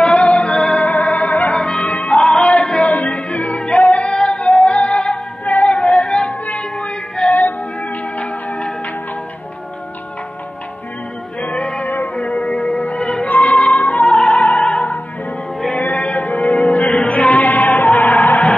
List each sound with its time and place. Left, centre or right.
0.0 s music: left
4.1 s female singing: centre
4.6 s music: left
5.4 s yodeling: left
6.4 s music: left
7.2 s music: left
8.2 s music: left
11.4 s music: left
11.8 s music: left
12.2 s music: left
13.3 s music: left